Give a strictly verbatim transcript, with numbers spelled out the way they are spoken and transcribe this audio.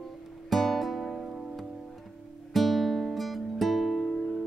(no speech)